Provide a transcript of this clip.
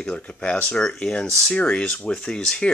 Capacitor in series with these here.